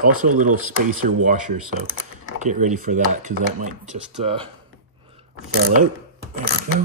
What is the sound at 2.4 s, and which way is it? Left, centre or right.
Speech, right.